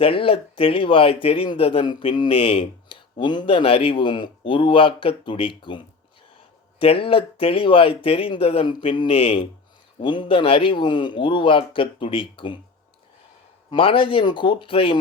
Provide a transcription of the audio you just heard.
தெள்ளத் தெளிவாய் தெரிந்ததன் பின்னே உந்தன் அறிவும் உருவாக்கத் துடிக்கும். தெள்ளத் தெளிவாய் தெரிந்ததன் பின்னே உந்தன் அறிவும் உருவாக்கத் துடிக்கும். மனதின் கூற்றை.